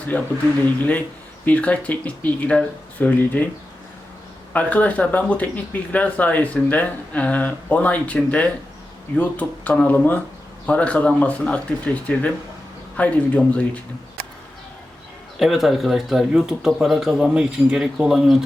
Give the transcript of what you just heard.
Yapıldığı ile ilgili birkaç teknik bilgiler söyleyeceğim. Arkadaşlar, ben bu teknik bilgiler sayesinde 10 ay içinde YouTube kanalımı para kazanmasını aktifleştirdim. Haydi videomuza geçelim. Evet arkadaşlar, YouTube'da para kazanmak için gerekli olan yöntem.